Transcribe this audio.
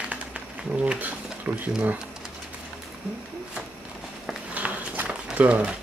От, трохи на. Так.